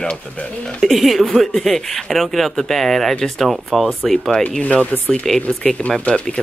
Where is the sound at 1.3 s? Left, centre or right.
Centre.